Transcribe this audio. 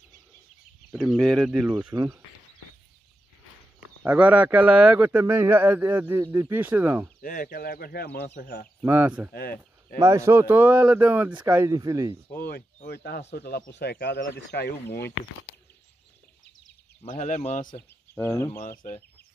Primeira de luxo, né? Agora aquela égua também já é de pista, não? É, aquela égua já é mansa já. Mansa. É. Mas mansa, soltou, ela deu uma descaída infeliz. Foi, tava solta lá pro cercado, ela descaiu muito. Mas ela é mansa. É, né? É mansa, é.